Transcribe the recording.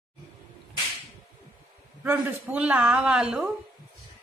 2 స్పూన్ల ఆవాలు.